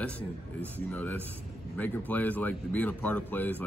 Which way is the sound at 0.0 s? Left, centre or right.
Centre.